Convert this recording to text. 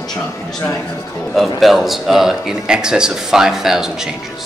Trunk and just knowing how the coal of bells in excess of 5,000 changes.